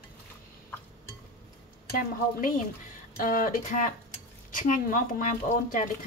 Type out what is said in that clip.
ចាម្ហូបនេះដូចថាឆ្ងាញ់ហ្មងបងប្អូនចាដូច។